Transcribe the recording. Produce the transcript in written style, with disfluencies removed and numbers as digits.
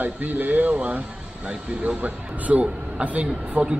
หลายปีแล้วอะหลายปีแล้ว So I think for today.